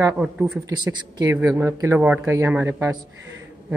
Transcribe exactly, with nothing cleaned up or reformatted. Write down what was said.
और to fifty six के मतलब किलो वाट का ये हमारे पास।